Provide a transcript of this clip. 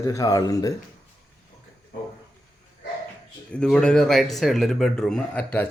ഒരു ഹാളുണ്ട്. ഇതിവിടെ ഒരു റൈറ്റ് സൈഡിലൊരു ബെഡ്റൂം അറ്റാച്ച്.